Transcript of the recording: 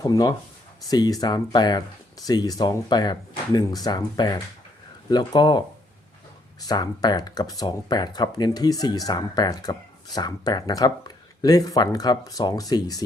ผมเนาะ438 428 138 แล้วก็ 38 กับ 28 ครับ เน้นที่ 438 กับ 38 นะครับ เลขฝันครับ